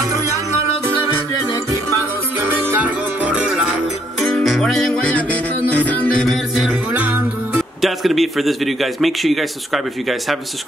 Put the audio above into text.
That's gonna be it for this video, guys. Make sure you guys subscribe if you guys haven't subscribed.